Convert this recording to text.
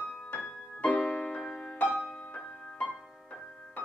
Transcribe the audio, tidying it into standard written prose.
(no speech)